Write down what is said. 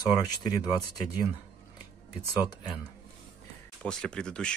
4421 500N. После предыдущего.